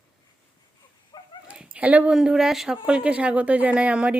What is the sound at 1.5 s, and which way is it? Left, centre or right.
Dog, centre.